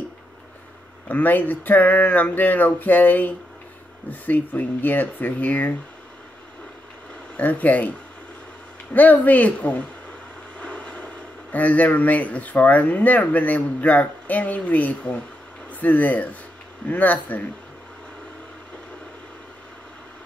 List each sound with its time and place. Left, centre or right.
1.0 s speech: left
7.3 s speech: centre
8.9 s speech: left
10.6 s vehicle: centre
11.5 s speech: centre